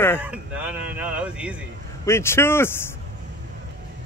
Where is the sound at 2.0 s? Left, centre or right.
Centre.